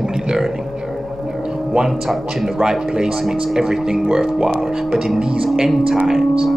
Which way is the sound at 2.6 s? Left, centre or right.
Centre.